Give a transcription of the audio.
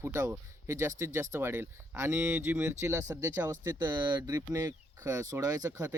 फुटावं हे जास्तीत जास्त वाढेल. आणि जी मिरचीला सध्याच्या अवस्थेत ड्रीपने सोडवायचं खत.